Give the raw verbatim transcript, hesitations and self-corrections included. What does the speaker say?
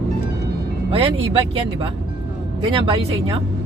O yan, e-bike yan, di ba? Ganyan ba yun sa inyo?